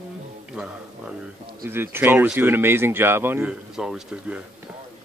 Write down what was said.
Nah, not really. Does the trainers do an amazing job on you? Yeah, it's always tape, yeah.